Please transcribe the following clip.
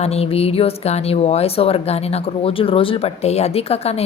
కానీ వీడియోస్ కానీ voice over కానీ నాకు రోజులు రోజులు పట్టాయి. అది కాక.